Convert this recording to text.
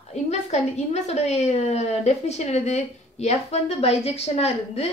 இன்வெர்ஸோட definition என்னது? F வந்து பைஜெக்ஷனாக இருந்து.